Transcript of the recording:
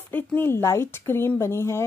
इतनी light cream बनी है।